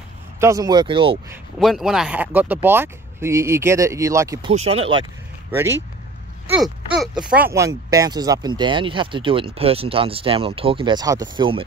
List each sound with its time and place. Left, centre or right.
0.4 s speech: centre
1.3 s speech: centre; by 5.0 s right
6.5 s speech: centre